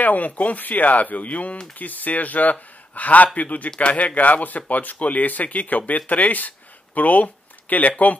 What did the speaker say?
Um confiável e um que seja rápido de carregar, você pode escolher esse aqui, que é o B3 Pro, que ele é